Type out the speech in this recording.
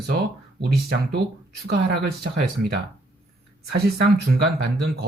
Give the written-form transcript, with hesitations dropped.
우리 시장도 추가 하락을 시작하였습니다. 사실상 중간 반등.